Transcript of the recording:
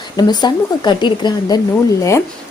நம்ம சண்முகம் கட்டியிருக்கிற அந்த நூலில்.